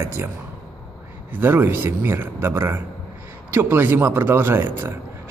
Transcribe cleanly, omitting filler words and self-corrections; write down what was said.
Здоровья всем, мира, добра. Теплая зима продолжается.